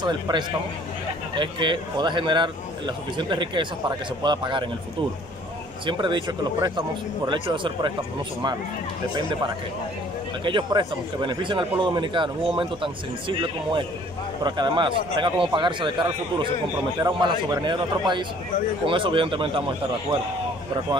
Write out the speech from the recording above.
Del préstamo es que pueda generar las suficientes riquezas para que se pueda pagar en el futuro. Siempre he dicho que los préstamos, por el hecho de ser préstamos, no son malos, depende para qué. Aquellos préstamos que benefician al pueblo dominicano en un momento tan sensible como este, pero que además tenga como pagarse de cara al futuro sin comprometer aún más la soberanía de nuestro país, con eso evidentemente vamos a estar de acuerdo. Pero con